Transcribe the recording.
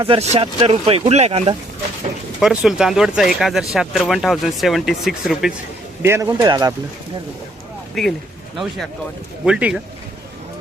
1076 रुपये. कुठला आहे कांदा? परसूल चांदवडचा. 1076, ₹1076. बियाणं कोणतं आहे दादा आपलं? किती गेले? 951. गोल्टी का?